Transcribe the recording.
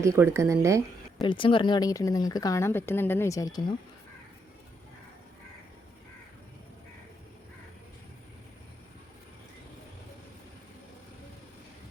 കൊടുക്കുന്നുണ്ട്. വെളിച്ചം കുറഞ്ഞു തുടങ്ങിയിട്ടുണ്ട്, നിങ്ങൾക്ക് കാണാൻ പറ്റുന്നുണ്ടെന്ന് വിചാരിക്കുന്നു.